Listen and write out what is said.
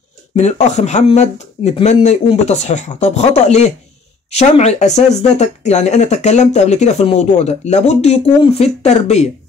من الأخ محمد، نتمنى يقوم بتصحيحها. طب خطأ ليه؟ شمع الأساس ده يعني أنا تكلمت قبل كده في الموضوع ده، لابد يكون في التربية.